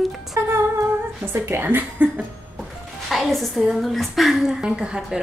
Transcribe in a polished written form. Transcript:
¡Tarán! No se crean. Ay, les estoy dando la espalda. Voy a encajar, pero